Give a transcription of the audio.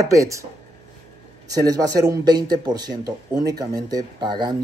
Carpets, se les va a hacer un 20% únicamente pagando.